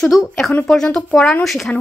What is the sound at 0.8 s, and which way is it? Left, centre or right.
Speech, centre.